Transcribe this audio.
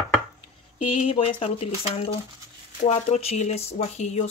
Y voy a estar utilizando 4 chiles guajillos.